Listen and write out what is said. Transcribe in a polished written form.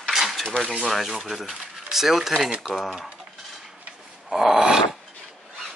제발 정도는 아니지만 그래도 새 호텔이니까. 아.